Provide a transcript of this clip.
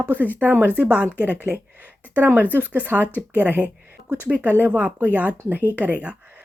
आप उसे जितना मर्ज़ी बांध के रख लें, जितना मर्ज़ी उसके साथ चिपके रहें, कुछ भी कर लें, वो आपको याद नहीं करेगा।